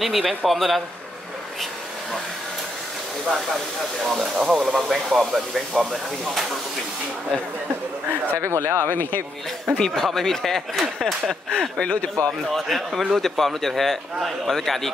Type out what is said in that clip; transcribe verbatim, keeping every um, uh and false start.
นี่มีแบงค์ปลอมด้วยนะ เอาห้องระวังแบงค์ปลอมด้วยมีแบงค์ปลอมด้วยพี่ ใช้ไปหมดแล้วอ่ะไม่มีไม่มีปลอมไม่มีแท้ ไม่รู้จะปลอม ไม่รู้จะปลอมหรือจะแท้บรรยากาศดี。